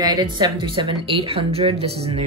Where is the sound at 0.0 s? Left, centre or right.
Centre.